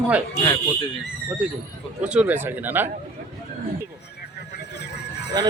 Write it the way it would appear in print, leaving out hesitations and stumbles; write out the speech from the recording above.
হয়? হ্যাঁ, প্রতিদিন। প্রতিদিন প্রচুর বেচা কিনা না? এখানে।